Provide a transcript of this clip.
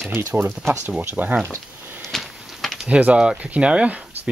To heat all of the pasta water by hand. So here's our cooking area. It's